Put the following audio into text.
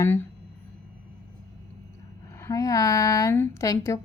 Ayan. Thank you.